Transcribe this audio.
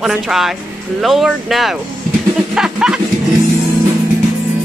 Want to try. Lord, no.